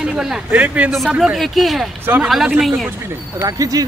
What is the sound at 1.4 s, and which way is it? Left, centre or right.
A man's voice, centre.